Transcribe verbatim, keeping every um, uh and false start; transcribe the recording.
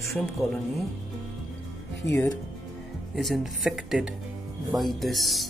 Shrimp colony here is infected by this.